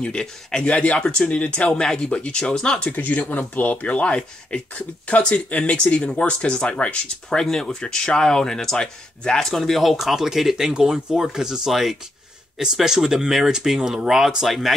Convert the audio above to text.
You did. And you had the opportunity to tell Maggie, but you chose not to because you didn't want to blow up your life. It cuts it and makes it even worse because it's like, right, she's pregnant with your child, and it's like, that's going to be a whole complicated thing going forward because it's like, especially with the marriage being on the rocks, like